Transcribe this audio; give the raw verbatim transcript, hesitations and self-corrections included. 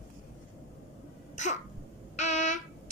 P A.